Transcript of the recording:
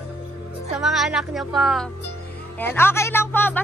Sa mga anak niyo po. Ayan, okay lang po.